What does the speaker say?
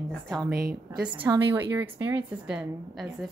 Just tell me what your experience has been, as if.